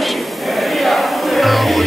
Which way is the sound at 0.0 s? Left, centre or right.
Centre.